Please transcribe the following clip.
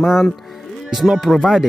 Man is not providing.